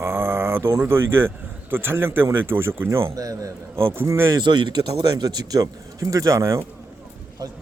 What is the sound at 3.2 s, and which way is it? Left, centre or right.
Speech, right.